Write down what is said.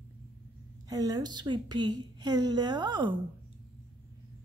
Hello, sweet pea. Hello.